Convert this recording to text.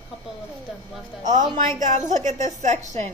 Couple of them left. Oh my God, look at this section.